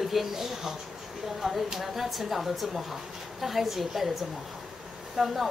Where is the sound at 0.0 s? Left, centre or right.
Centre.